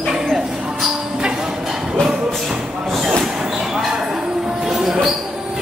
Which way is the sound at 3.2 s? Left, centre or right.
Centre.